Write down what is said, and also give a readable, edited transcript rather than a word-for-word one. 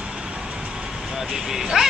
Jollibee. Ay!